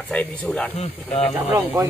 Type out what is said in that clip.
Saya bisulan. Rongko.